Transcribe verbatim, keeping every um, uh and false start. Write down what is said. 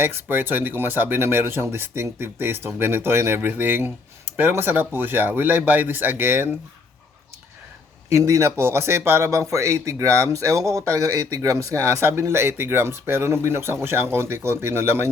Expert, so hindi ko masabi na meron siyang distinctive taste of ganito and everything. Pero masarap po siya. Will I buy this again? Hindi na po. Kasi para bang for eighty grams, ewan ko kung talagang eighty grams nga. Ah. Sabi nila eighty grams, pero nung binuksan ko siya, ang konti-konti nung laman.